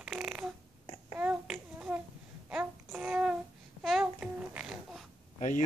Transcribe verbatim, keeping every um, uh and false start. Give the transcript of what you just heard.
Are you?